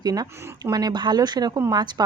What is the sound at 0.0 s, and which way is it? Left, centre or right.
A woman's voice, right.